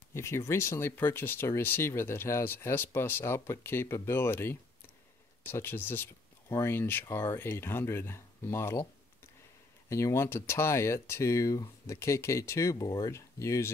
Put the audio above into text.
If you've recently purchased a receiver that has S-bus output capability, such as this orange R800 model, and you want to tie it to the KK2 board using